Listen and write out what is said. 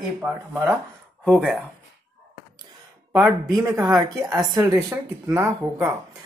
ए part हमारा हो गया। पार्ट बी में कहा है कि एक्सेलरेशन कितना होगा।